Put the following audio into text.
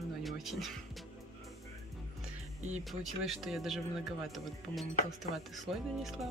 Равно не очень. И получилось, что я даже многовато, вот, по-моему, толстоватый слой нанесла.